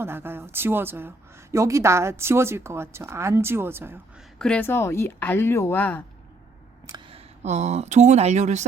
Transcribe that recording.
나가요. 지워져요. 여기 나 지워질 것 같죠? 안 지워져요. 그래서 이 안료와 좋은 안료를